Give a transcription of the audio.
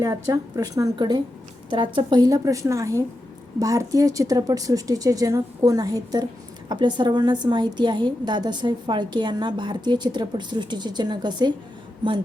आजच्या प्रश्नांकडे. तर आजचा पहिला प्रश्न आहे, भारतीय चित्रपटसृष्टीचे जनक कोण आहेत? तर आपल्या सर्वांनाच माहिती आहे, दादासाहेब फाळके यांना भारतीय चित्रपटसृष्टीचे जनक असे म्हणतात.